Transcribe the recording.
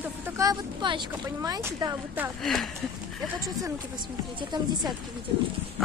Вот такая вот пачка, понимаете? Да, вот так. Я хочу ценки посмотреть. Я там десятки видела.